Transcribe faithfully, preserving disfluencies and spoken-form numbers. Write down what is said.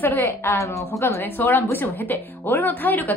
それで、あの、他のね、ソーラン節も経て、俺の体力が